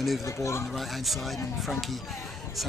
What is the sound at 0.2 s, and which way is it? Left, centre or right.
Speech, left.